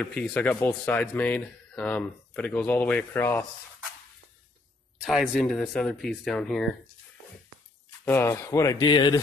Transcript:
Piece, I got both sides made, but it goes all the way across, ties into this other piece down here. What I did